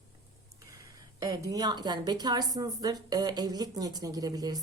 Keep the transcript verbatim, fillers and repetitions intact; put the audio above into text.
E, dünya yani bekarsınızdır, e, evlilik niyetine girebilirsiniz.